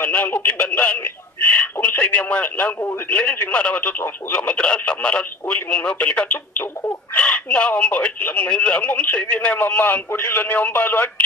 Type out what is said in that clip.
Mwanangu kibandani kumsaidia mwanangu lezi, mara watoto wafukuzwa madrasa, mara skuli, mume upeleka tukutuku. Naomba Waislamu wenzangu msaidie naye mamangu, ndilo niombalo.